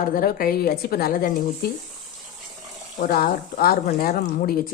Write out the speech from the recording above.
6 தடவை கழுவியாச்சு. இப்போ நல்ல தண்ணி ஊற்றி ஒரு 6 மணி நேரம் மூடி வச்சு.